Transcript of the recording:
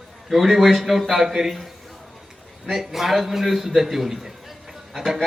एवढी वैष्णव टाळकरी नाही, महाराज मंडळी सुद्धा तेवढीच आहे. आता काय?